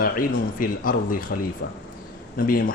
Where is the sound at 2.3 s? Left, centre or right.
Left.